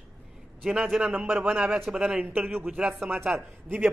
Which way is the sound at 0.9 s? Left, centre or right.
Centre.